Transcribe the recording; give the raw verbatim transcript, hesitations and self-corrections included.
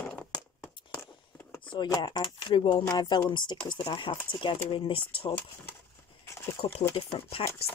So yeah, I threw all my vellum stickers that I have together in this tub. A couple of different packs.